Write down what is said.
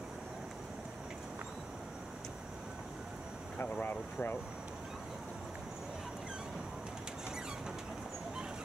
Colorado trout.